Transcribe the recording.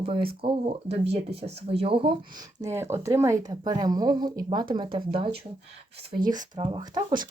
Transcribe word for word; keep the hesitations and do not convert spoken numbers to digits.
Обов'язково доб'єтеся свого, е, отримаєте перемогу і матимете вдачу в своїх справах. Також.